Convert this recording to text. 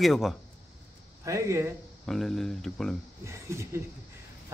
གེ་ཕ། ཕ་ཡ་གེ། ཨ་ལེ་ལེ་ལེ་འགྲིག་པོ་ལེ།